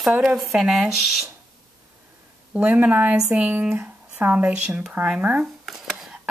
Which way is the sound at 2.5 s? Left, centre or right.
Right.